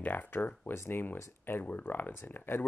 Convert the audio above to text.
After, his name was Edward Robinson. Now, Edward